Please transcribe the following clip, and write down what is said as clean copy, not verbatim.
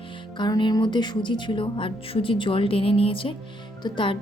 কারণ এর মধ্যে সুজি ছিল আর সুজির জল টেনে নিয়েছে, তো তার।